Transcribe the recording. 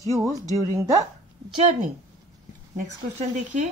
Used during the journey. Next question देखिए।